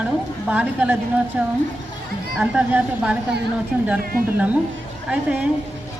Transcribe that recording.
బాలికల దినోత్సవం, అంతర్జాతీయ బాలికల దినోత్సవం జరుపుకుంటున్నాము. అయితే.